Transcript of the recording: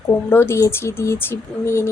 কুমড়ো দিয়েছি নিয়ে।